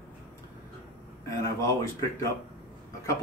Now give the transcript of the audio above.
And I've always picked up a couple.